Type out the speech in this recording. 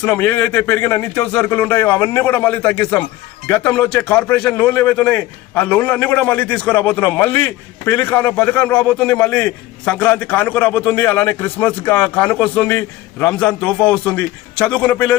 ఏదైతే పెరిగిన నిత్యావసర సరుకులు ఉంటాయో అవన్నీ కూడా మళ్ళీ తగ్గిస్తాం. గతంలో వచ్చే కార్పొరేషన్ లోన్లు ఏవైతే ఉన్నాయో ఆ లోన్లు అన్ని కూడా మళ్ళీ తీసుకురాబోతున్నాం. మళ్ళీ పెళ్లి కానుక పథకం రాబోతుంది, మళ్ళీ సంక్రాంతి కానుక రాబోతుంది, అలానే క్రిస్మస్ కానుక వస్తుంది, రంజాన్ తోఫా వస్తుంది. చదువుకున్న పిల్లలు.